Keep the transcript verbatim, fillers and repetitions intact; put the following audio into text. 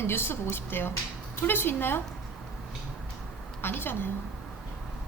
뉴스 보고 싶대요. 돌릴 수 있나요? 아니잖아요.